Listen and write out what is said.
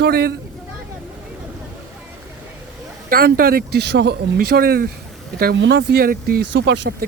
মিশরের টানটার একটি মিশরের এটা মুনাফিয়ার একটি সুপার শপ থেকে।